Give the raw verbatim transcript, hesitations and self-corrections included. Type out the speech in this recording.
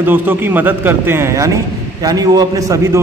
दोस्तों की मदद करते हैं, यानी यानी वो अपने सभी दोस्तों।